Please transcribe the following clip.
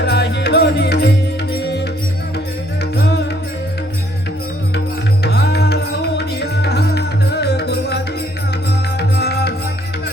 राहिलो निजेते. लावून हात कुर्वादी माता.